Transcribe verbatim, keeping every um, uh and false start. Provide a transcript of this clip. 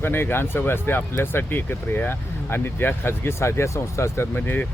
लोकांना एक घाण सवय असते, आपल्यासाठी एकत्र या. आणि ज्या खाजगी साध्या संस्था असतात म्हणजे.